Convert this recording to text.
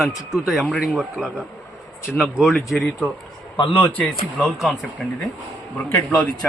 దాని చుట్టూతో embroidering work లాగా చిన్న గోల్డ్ జరీతో. పళ్ళు వచ్చేసి బ్లౌజ్ కాన్సెప్ట్ అండి ఇది. బ్రొకెట్ బ్లౌజ్ ఇచ్చారు.